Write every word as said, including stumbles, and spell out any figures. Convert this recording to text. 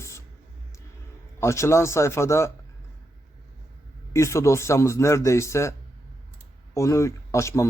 Açılan sayfada I S O dosyamız neredeyse onu açmamız.